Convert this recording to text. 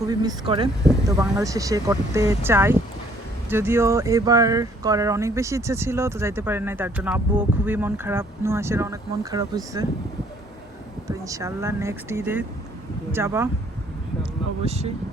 খুবই মিস করে, তো বাংলাদেশে সে করতে চায়। যদিও এবার করার অনেক বেশি ইচ্ছা ছিল, তো যাইতে পারে নাই, তার জন্য আব্বুও খুবই মন খারাপ, নুহাসের অনেক মন খারাপ হয়েছে। তো ইনশাল্লাহ নেক্সট ঈদে যাবা অবশ্যই।